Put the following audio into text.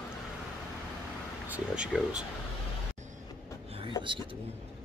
See how she goes. All right, let's get the warm.